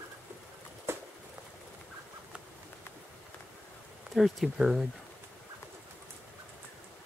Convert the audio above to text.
Thirsty bird.